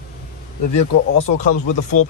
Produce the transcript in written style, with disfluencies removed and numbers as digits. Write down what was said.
The vehicle also comes with a full